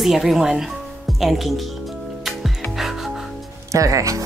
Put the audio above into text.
Everyone, and kinky. Okay.